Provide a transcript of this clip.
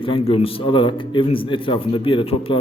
Ekran görüntüsü alarak evinizin etrafında bir yere toprağa